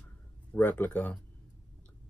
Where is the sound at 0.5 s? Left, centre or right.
Left.